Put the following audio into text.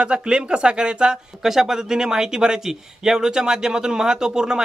Claim कसा करायचा, कशा पद्धतीने माहिती भरायची, या व्हिडिओच्या माध्यमातून महत्त्वपूर्ण.